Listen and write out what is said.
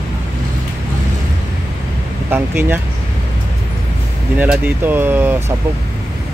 Yung tangki niya. Dinala dito, sabog.